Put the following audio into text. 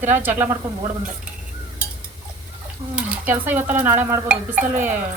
ಜಗಳ ಮಾಡ್ಕೊಂಡು ಓಡ್ ಬಂದೆ. ಕೆಲಸ ಇವತ್ತೆಲ್ಲ ನಾಳೆ ಮಾಡ್ಬೋದು, ಬಿಸಿಲಲ್ಲಿ.